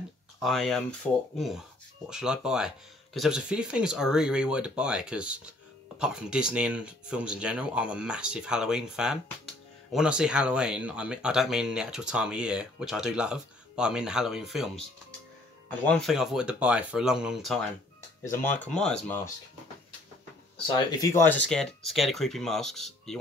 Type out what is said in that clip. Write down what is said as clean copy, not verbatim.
I thought, ooh, what should I buy? Because there was a few things I really, really wanted to buy, because apart from Disney and films in general, I'm a massive Halloween fan. And when I say Halloween, I don't mean the actual time of year, which I do love, but I mean the Halloween films. And one thing I've wanted to buy for a long, long time is a Michael Myers mask. So if you guys are scared of creepy masks, you